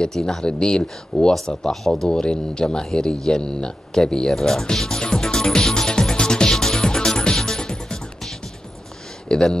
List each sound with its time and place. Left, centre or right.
0.0 s speech: centre
2.0 s speech: centre
5.0 s music: centre
9.3 s speech: centre